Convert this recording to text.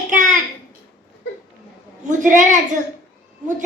का? मुजरा राज.